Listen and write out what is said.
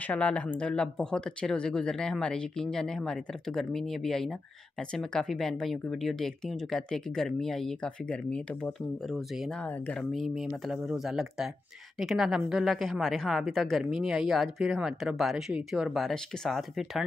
माशाअल्लाह अल्हम्दुलिल्लाह बहुत अच्छे रोज़े गुजर रहे हैं हमारे। यकीन जाने हमारी तरफ तो गर्मी नहीं अभी आई ना। वैसे मैं काफ़ी बहन भाइयों की वीडियो देखती हूँ जो कहते हैं कि गर्मी आई है, काफ़ी गर्मी है, तो बहुत रोज़े ना गर्मी में मतलब रोज़ा लगता है। लेकिन अल्हम्दुलिल्लाह कि हमारे यहाँ अभी तक गर्मी नहीं आई। आज फिर हमारी तरफ बारिश हुई थी और बारिश के साथ फिर ठंड।